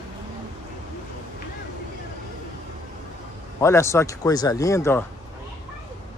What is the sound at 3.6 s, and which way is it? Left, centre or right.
Speech, centre.